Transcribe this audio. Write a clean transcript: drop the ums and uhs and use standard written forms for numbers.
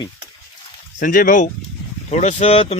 संजय भाऊ, थोडंसं.